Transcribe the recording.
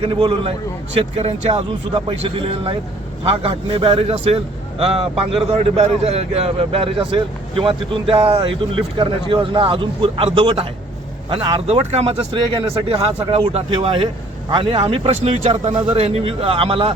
ठिकाणी बोलवलं नाही. शेतकऱ्यांचे अजून सुद्धा पैसे दिलेले नाहीत. हा घाटणे बॅरेज असेल, पांगरदरडी बॅरेज असेल किंवा तिथून त्या इथून लिफ्ट करण्याची योजना अजून अर्धवट आहे आणि अर्धवट कामाचं श्रेय घेण्यासाठी हा सगळा उठाठेव आहे. आणि आम्ही प्रश्न विचारताना जर यांनी आम्हाला.